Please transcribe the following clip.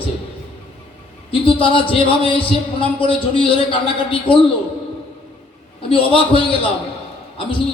কিন্তু তারা যেভাবে এসে প্রণাম করে জড়িয়ে ধরে কান্নাকাটি করলো, আমি অবাক হয়ে গেলাম। আমি শুধু